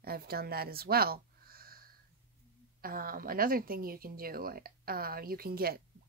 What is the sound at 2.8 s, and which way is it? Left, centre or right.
Speech, right.